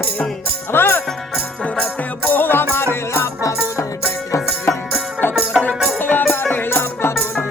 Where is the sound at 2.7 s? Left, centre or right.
Left.